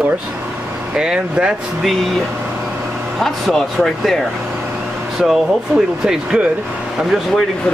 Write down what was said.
And that's the hot sauce right there. So hopefully it'll taste good. I'm just waiting for